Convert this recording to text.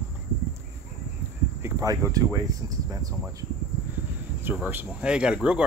It could probably go two ways since it's bent so much. It's reversible. Hey, got a grill guard.